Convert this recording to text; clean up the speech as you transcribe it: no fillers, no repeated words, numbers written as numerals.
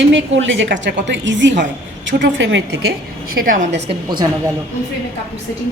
ফ্রেমে করলে যে কাজটা কত ইজি হয় ছোট ফ্রেমের থেকে, সেটা আমাদের আজকে বোঝানো গেল। ফ্রেমে কাপড় সেটিং।